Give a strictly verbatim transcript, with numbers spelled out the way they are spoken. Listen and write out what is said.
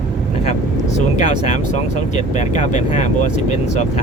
นะครับ ศูนย์ เก้า สาม สอง สอง เจ็ด แปด เก้า แปด ห้าบ่ว่าสิเป็นสอบถาม